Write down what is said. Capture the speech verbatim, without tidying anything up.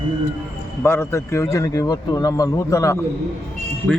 ಭಾರತಕ್ಕೆ ಯೋಜನೆಗೆ ಇವತ್ತು ನಮ್ಮ ನೂತನ ಬಿ.